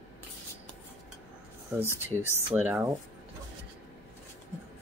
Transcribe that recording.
Those two slid out.